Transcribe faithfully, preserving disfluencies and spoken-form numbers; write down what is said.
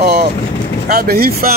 Uh, after he found.